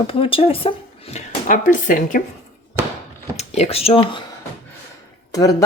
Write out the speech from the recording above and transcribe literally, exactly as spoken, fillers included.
Получилися апельсинки. Якщо тверда.